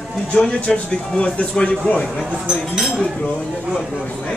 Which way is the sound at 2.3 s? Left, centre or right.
Centre.